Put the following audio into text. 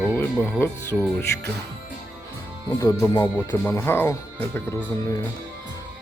Колиба гуцулочка. Ну, тут би мав бути мангал, я так розумію.